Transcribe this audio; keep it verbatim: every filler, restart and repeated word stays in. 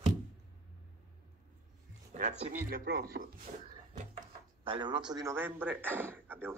Grazie mille, prof. Dalle otto di novembre abbiamo